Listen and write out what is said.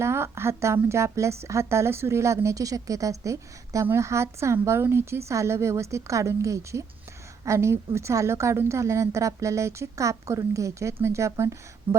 म्हणजे आपल्या हाताला सुरी लागण्याची शक्यता असते, त्यामुळे हात सांभाळून ह्याची सालं व्यवस्थित काढून घ्यायची. आणि सालं काढून झाल्यानंतर आपल्याला याची काप करून घ्यायचे आहेत. म्हणजे आपण.